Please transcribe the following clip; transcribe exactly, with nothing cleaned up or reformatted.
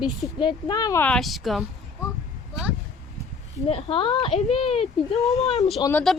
Bisikletler var aşkım. Bak. Ne? Ha evet, bir de o varmış. Ona da.